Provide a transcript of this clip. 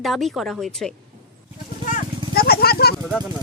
দাবি করা হয়েছে।